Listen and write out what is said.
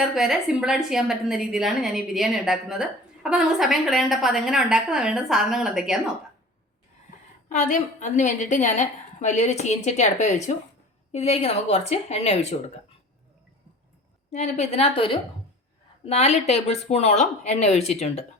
വരെ സിമ്പിളായിട്ട് ചെയ്യാൻ പറ്റുന്ന രീതിയിലാണ് ഞാൻ ഈ ബിരിയാണി ഉണ്ടാക്കുന്നത്. അപ്പോൾ നമുക്ക് സമയം കളയേണ്ടപ്പോൾ അതെങ്ങനെ ഉണ്ടാക്കുന്ന വേണ്ട സാധനങ്ങൾ എന്തൊക്കെയാണെന്ന് നോക്കാം. ആദ്യം അതിന് വേണ്ടിയിട്ട് ഞാൻ വലിയൊരു ചീനച്ചട്ടി അടുപ്പേ വെച്ചു. ഇതിലേക്ക് നമുക്ക് കുറച്ച് എണ്ണ ഒഴിച്ചു കൊടുക്കാം. ഞാനിപ്പോൾ ഇതിനകത്തൊരു 4 ടേബിൾ സ്പൂണോളം എണ്ണ ഒഴിച്ചിട്ടുണ്ട്.